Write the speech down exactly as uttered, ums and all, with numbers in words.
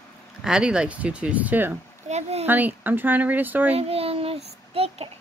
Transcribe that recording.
Addie likes tutus too. Honey, I'm trying to read a story. Sticker.